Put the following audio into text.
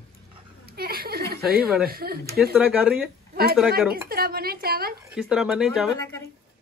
सही बने। किस तरह कर रही है? किस तरह करो? किस तरह बने चावल? किस तरह बने चावल?